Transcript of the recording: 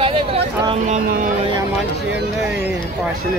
आमामा, यहाँ मान्छे नै।